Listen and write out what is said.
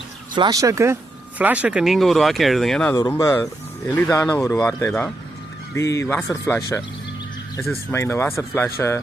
ஃப்ளாஷுக்கு நீங்கள் ஒரு வாக்கியம் எழுதுங்க, ஏன்னா அது ரொம்ப எளிதான ஒரு வார்த்தை தான். Die Wasserflasche. Es ist meine Wasserflasche.